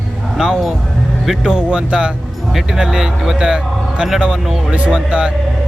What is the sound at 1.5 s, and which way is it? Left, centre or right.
A man's voice, centre.